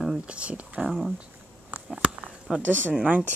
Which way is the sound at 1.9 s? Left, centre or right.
Centre.